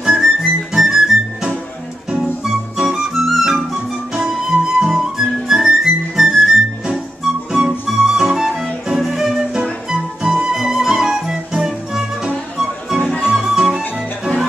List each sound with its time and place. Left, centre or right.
0.0 s music: centre
4.1 s flute: centre
5.5 s music: centre
9.8 s flute: centre
13.2 s music: centre